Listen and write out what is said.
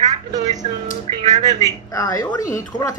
Rápido ou isso não tem nada a ver? Ah, eu oriento. Como ela tem